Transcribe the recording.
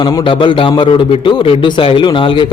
మనము double డాంబర్ road bit, red soil, 4.